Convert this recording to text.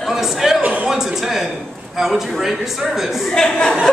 On a scale of 1 to 10, how would you rate your service?